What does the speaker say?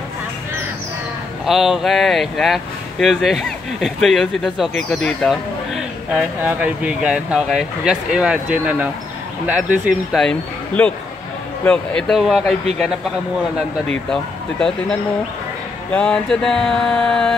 Okay, na. You see, ito yung sinusuki ko dito. Ay, mga kaibigan, okay. Just imagine, ano. And at the same time, look. Look, ito mga kaibigan, napakamura lang to dito. Dito, tingnan mo. Yan, tada!